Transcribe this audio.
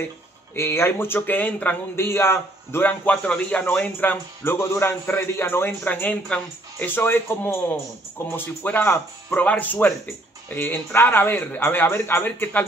Hay muchos que entran un día, duran 4 días, no entran, luego duran 3 días, no entran, entran. Eso es como si fuera probar suerte. Entrar a ver qué tal.